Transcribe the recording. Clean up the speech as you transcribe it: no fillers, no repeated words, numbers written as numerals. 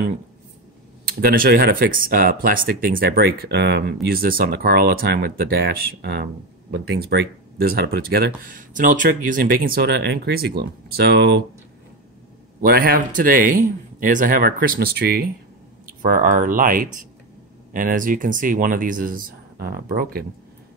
I'm going to show you how to fix plastic things that break. Use this on the car all the time with the dash. When things break, this is how to put it together. It's an old trick using baking soda and Krazy Glue. So what I have today is I have our Christmas tree for our light. And as you can see, one of these is broken.